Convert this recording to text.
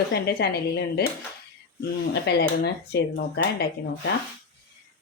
എന്റെ ചാനലിലുണ്ട്. അപ്പോൾ എല്ലാവരും ഒന്ന് ചെയ്ത് നോക്കാം, ഉണ്ടാക്കി നോക്കാം.